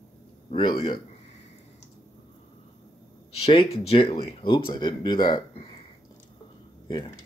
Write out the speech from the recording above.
Really good. Shake gently. Oops, I didn't do that. Yeah.